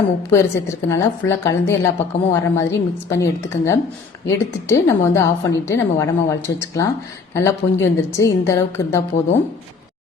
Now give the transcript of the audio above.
நம்ம உப்பு வேறு சேர்த்துருக்கனால ஃபுல்லாக கலந்து எல்லா பக்கமும் வர மாதிரி மிக்ஸ் பண்ணி எடுத்துக்கோங்க. எடுத்துட்டு நம்ம வந்து ஆஃப் பண்ணிவிட்டு நம்ம வடமாக வலிச்சு வச்சுக்கலாம். நல்லா பொங்கி வந்துருச்சு. இந்த அளவுக்கு இருந்தால் போதும்.